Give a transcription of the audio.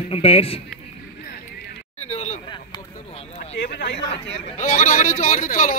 Umpires.